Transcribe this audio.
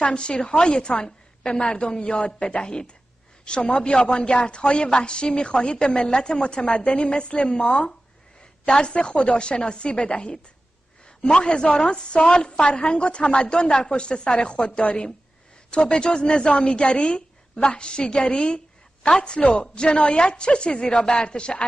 شمشیرهایتان به مردم یاد بدهید. شما بیابانگردهای وحشی می‌خواهید به ملت متمدنی مثل ما درس خداشناسی بدهید. ما هزاران سال فرهنگ و تمدن در پشت سر خود داریم. تو به جز نظامیگری، وحشیگری، قتل و جنایت چه چیزی را به ارتش؟